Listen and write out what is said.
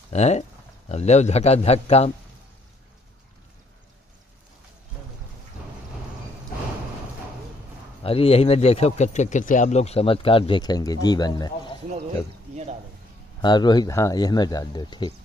हैं? अब ले धका धक काम। अरे यही में देखो कितने कितने आप लोग चमत्कार देखेंगे जीवन में। हाँ रोहित, हाँ यही में डाल दो, ठीक।